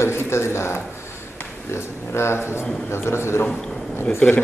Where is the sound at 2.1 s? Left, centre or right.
Left.